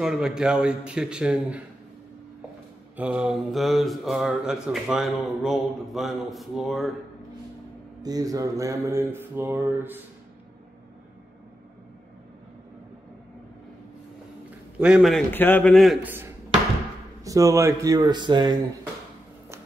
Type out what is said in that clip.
Sort of a galley kitchen. That's a vinyl, rolled vinyl floor. These are laminate floors. Laminate cabinets. So like you were saying,